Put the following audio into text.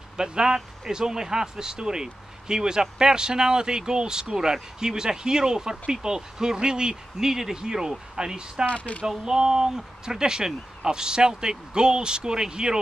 But that is only half the story. He was a personality goal scorer. He was a hero for people who really needed a hero. And he started the long tradition of Celtic goal scoring heroes.